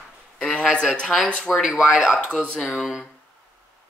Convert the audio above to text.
And it has a ×40 wide optical zoom.